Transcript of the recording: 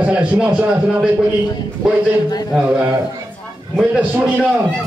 कसैलाई सुनाउँदै पनि कोही चाहिँ मैले त सुनिनँ।